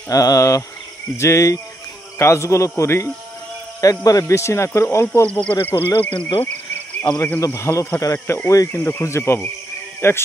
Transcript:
যেই কাজগুলো করি একবারে বেশি না করে অল্প অল্প করে করলেও কিন্তু আমরা কিন্তু ভালো থাকার একটা ওয়ে কিন্তু খুঁজে পাবো। এক।